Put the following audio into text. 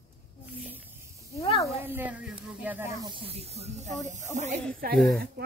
Yeah.